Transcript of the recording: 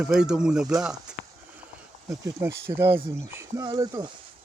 Wejdą mu na blat. Na 15 razy musi. No ale to.